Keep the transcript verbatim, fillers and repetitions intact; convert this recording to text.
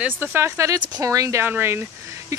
Is the fact that it's pouring down rain. You